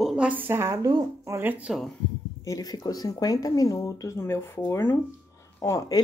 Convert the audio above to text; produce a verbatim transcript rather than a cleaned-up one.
Bolo assado, olha só, ele ficou cinquenta minutos no meu forno. Ó, ele